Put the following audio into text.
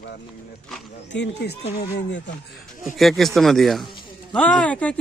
3 किस्त में देंगे कल। तो क्या किस्त में दिया? हाँ, एक।